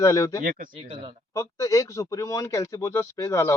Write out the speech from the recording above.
झाले होते? एकच. एकच झाला. फक्त एक सुप्रिमो आणि कॅल्सिबोचा स्प्रे झाला.